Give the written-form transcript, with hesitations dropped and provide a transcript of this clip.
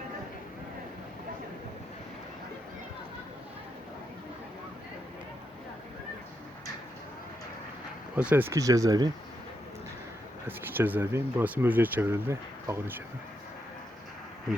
Burası eski cezaevi. Eski cezaevi. Burası müzeye çevrildi. Bakın içeri.